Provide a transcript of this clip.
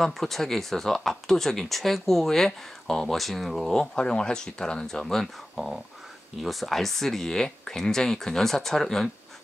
포착에 있어서 압도적인 최고의 머신으로 활용을 할 수 있다는 점은 이오스 R3의 굉장히 큰 연사 촬영,